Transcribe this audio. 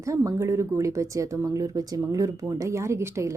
ಮಂಗಳೂರು ಗೋಳಿ ಬಜ್ಜೆ ಅಥವಾ ಮಂಗಳೂರು ಬಜ್ಜೆ, ಮಂಗಳೂರು ಬೋಂಡ ಯಾರಿಗಿಷ್ಟ ಇಲ್ಲ?